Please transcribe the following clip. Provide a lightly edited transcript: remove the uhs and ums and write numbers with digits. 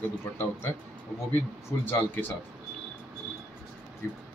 का दुपट्टा होता है और वो भी फुल जाल के साथ। ये।